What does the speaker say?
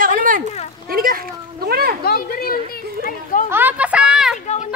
Ako naman. Dini ka. Tungo na. Go green. Ay, go. Oh, pasa!